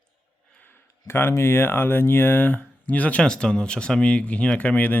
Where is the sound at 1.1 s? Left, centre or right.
Left.